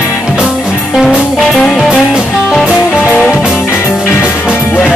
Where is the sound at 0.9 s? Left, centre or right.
Centre.